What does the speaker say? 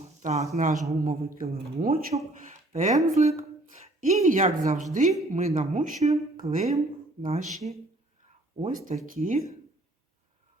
Так, наш гумовий килимочок, пензлик. І, як завжди, ми намощуємо клеєм наші ось такі.